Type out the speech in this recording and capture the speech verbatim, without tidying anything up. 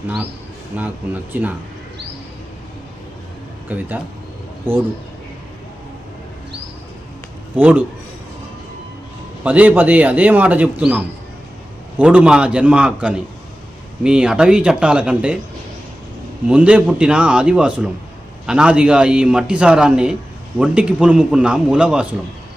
నాకు నాకు నచ్చిన కవిత పోడు. పోడు. పదే పదే అదే మాట చెప్తున్నాం, పోడు మా జన్మ హక్కని. మీ అటవీ చట్టాల కంటే ముందే పుట్టిన ఆదివాసులం, అనాదిగా ఈ మట్టి సారాన్ని ఒంటికి పులుముకున్న మూలవాసులం.